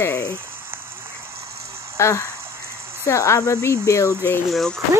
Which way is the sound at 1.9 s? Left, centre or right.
Left.